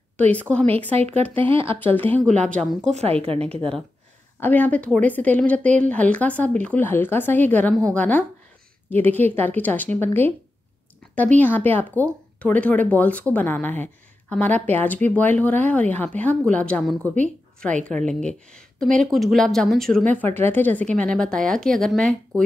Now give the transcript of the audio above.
तो इसको हम एक साइड करते हैं। अब चलते हैं गुलाब जामुन को फ्राई करने की तरफ। अब यहाँ पे थोड़े से तेल में, जब तेल हल्का सा, बिल्कुल हल्का सा ही गर्म होगा ना, ये देखिए एक तार की चाशनी बन गई, तभी यहाँ पे आपको थोड़े थोड़े बॉल्स को बनाना है। हमारा प्याज भी बॉयल हो रहा है और यहाँ पे हम गुलाब जामुन को भी फ्राई कर लेंगे। तो मेरे कुछ गुलाब जामुन शुरू में फट रहे थे, जैसे कि मैंने बताया कि अगर मैं कोई